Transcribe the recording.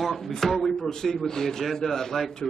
Before we proceed with the agenda, I'd like to